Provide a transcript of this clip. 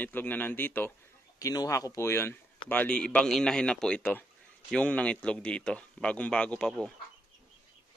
Itlog na nandito, kinuha ko po yun. Bali, ibang inahin na po ito. Yung nangitlog dito. Bagong-bago pa po.